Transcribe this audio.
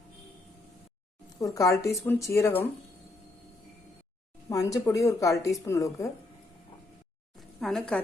ஒரு 1/4 டீஸ்பூன் சீரகம், மஞ்சள் பொடி ஒரு 1/4 டீஸ்பூன் அளவுக்கு. நான்.